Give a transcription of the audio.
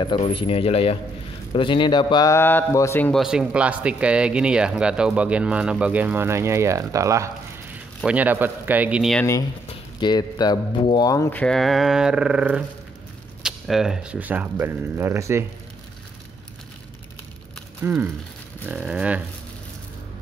Taruh di sini aja lah ya. Terus ini dapat bosing-bosing plastik kayak gini ya, nggak tahu bagian mana bagian mananya ya, entahlah. Pokoknya dapat kayak ginian nih. Kita bongkar. Susah bener sih. Nah.